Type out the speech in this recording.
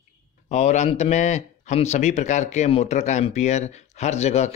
और अंत में हम सभी प्रकार के मोटर का एम्पियर हर जगह।